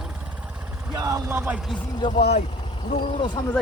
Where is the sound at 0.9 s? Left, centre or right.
Right.